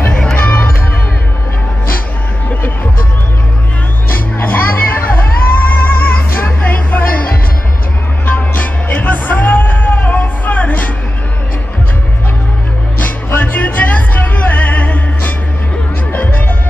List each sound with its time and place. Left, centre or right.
0.1 s music: centre
0.4 s music: left
4.1 s music: left
8.3 s music: left
13.0 s music: left